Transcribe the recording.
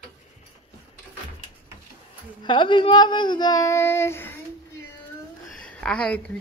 Happy Mother's Day. Thank you. I had.